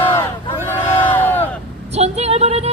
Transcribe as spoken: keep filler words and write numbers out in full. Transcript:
전쟁을 부르는.